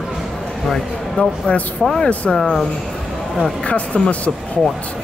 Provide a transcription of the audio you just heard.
Right. Now, as far as customer support,